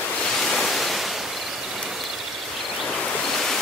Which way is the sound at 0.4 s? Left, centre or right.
Centre.